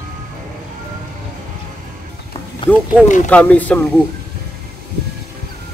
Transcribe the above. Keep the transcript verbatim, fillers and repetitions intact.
Dukung kami sembuh.